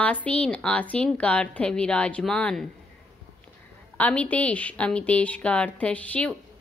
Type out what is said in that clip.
आसीन, आसीन का अर्थ है विराजमान। अमितेश, अमितेश का अर्थ है शिव।